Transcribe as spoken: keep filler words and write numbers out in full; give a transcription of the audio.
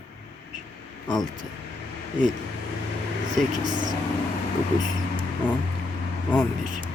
altı, yedi, sekiz, dokuz, on, on bir.